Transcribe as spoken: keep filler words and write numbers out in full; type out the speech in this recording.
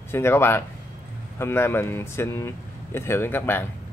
Xin chào các bạn. Hôm nay mình xin giới thiệu đến các bạn.